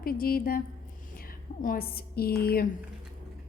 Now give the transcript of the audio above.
Підійде. Ось і.